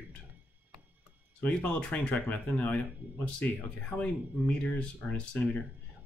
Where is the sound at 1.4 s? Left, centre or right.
Left.